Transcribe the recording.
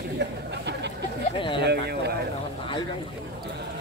Chơi nhau vậy.